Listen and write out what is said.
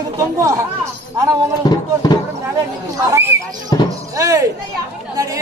தொங்கும். ஆனா உங்களுக்கு 10 வருஷம் மேலே நிக்குமா? ஏய்.